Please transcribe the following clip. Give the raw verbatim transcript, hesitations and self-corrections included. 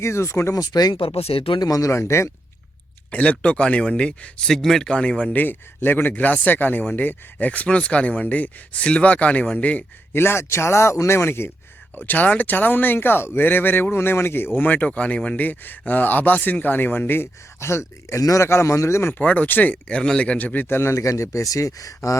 చూసుకుంటే మన spraying purpose ఎటువంటి మందులు అంటే ఎలక్ట్రో కానివ్వండి, సిగ్మెట్ కానివ్వండి, లేకుంటే గ్రాసియా కానివ్వండి, ఎక్స్ప్రెస్ కానివ్వండి, సిల్వా కానివ్వండి, ఇలా చాలా ఉన్నాయి మనకి. చాలా అంటే చాలా ఉన్నాయి. ఇంకా వేరే వేరే కూడా ఉన్నాయి మనకి. ఒమాటో కానివ్వండి, అబాసిన్ కానివ్వండి, అసలు ఎన్నో రకాల మందులు అయితే మన ప్రోడక్ట్ వచ్చినాయి. ఎర్రనల్లికి అని చెప్పి, తెల్లనల్లికి అని చెప్పేసి.